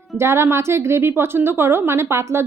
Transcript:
যারা মাছের গ্রেভি পছন্দ করো, মানে পাতলা।